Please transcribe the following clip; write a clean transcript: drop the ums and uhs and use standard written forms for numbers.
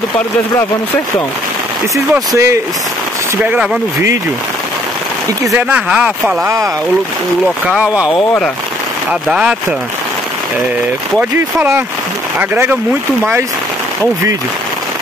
Para o Desbravando o Sertão. E se você estiver gravando o vídeo e quiser narrar, falar o local, a hora, a data, pode falar, agrega muito mais a um vídeo.